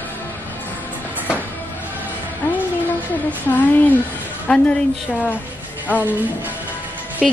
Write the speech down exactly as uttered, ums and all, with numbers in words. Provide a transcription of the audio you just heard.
Ay, hindi lang siya design. Ano rin siya? Um,